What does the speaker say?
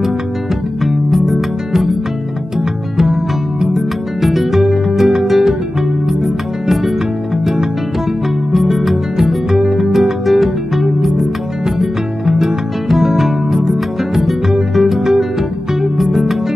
(no speech)